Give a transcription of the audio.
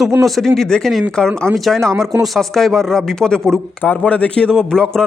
গুরুত্বপূর্ণ সেটিংটি দেখে নিন, কারণ আমি চাই না আমার কোনো সাবস্ক্রাইবাররা বিপদে পড়ুক। তারপরে দেখিয়ে দেবো ব্লক করার।